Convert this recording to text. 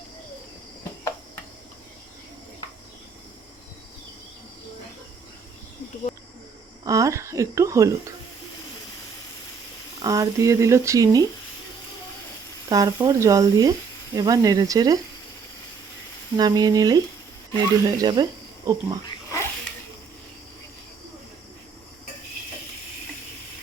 আর একটু হলুদ, আর দিয়ে দিল চিনি। তারপর জল দিয়ে এবার নেড়ে চেড়ে নামিয়ে নিলেই রেডি হয়ে যাবে উপমা।